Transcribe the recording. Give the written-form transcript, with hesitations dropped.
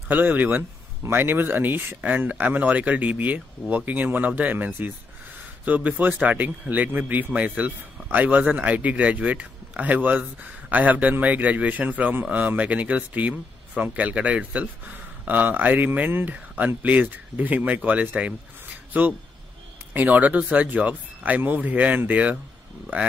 Hello everyone, my name is Anish and I'm an Oracle DBA working in one of the MNCs. So before starting, let me brief myself. I was an IT graduate. I have done my graduation from mechanical stream from Calcutta itself. I remained unplaced during my college time. So in order to search jobs, I moved here and there.